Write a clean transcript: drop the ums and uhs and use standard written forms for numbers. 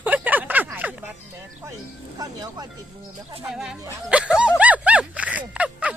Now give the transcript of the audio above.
มันไปถ่ายที่วัดแหม่ค่อยข้าวเหนียวค่อยติดมือแล้วค่อยทำอย่างเงี้ย